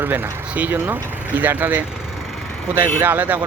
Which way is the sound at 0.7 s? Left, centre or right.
Right.